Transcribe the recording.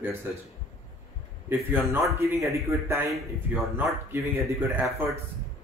Repair surgery. If you are not giving adequate time, if you are not giving adequate efforts,